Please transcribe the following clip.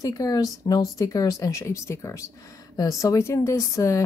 Stickers, note stickers and shape stickers. So within this